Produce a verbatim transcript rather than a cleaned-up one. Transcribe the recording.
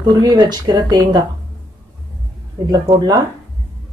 துருவி வச்சுக்கிற தேங்காய் இதில் போடலாம்.